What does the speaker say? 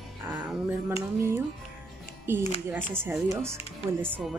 A un hermano mío y gracias a Dios pues le sobraron.